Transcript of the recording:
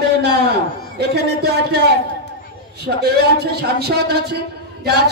না। এখানে তো একটা এ আছে, সাংসদ আছে, যার।